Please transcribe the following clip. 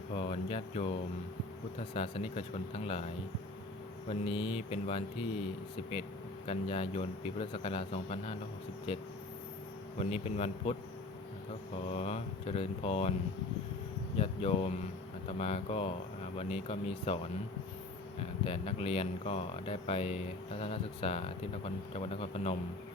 พรญาติโยม พุทธศาสนิกชนทั้งหลาย วันนี้เป็นวันที่ 11 กันยายน ปีพุทธศักราช 2567 วันนี้เป็นวันพุธ ก็ขอเจริญพร ญาติโยมอาตมาก็วันนี้ก็มีสอน แต่นักเรียนก็ได้ไปทัศนศึกษาที่จังหวัดนครพนม